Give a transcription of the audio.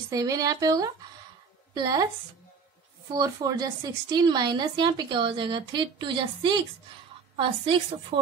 7 यहाँ पे होगा, प्लस 4 4 जा 16 माइनस यहाँ पे क्या हो जाएगा 3 2 जा 6 और 6 4।